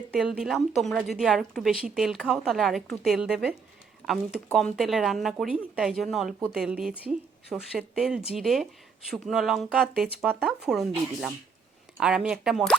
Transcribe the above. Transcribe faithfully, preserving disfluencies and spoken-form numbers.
তেল দিলাম। তোমরা যদি আর একটু বেশি তেল খাও তাহলে আর একটু তেল দেবে। আমি তো কম তেলে রান্না করি, তাই জন্য অল্প তেল দিয়েছি। সর্ষের তেল, জিরে, শুকনো লঙ্কা, তেজপাতা ফোড়ন দিয়ে দিলাম। আর আমি একটা মশলা।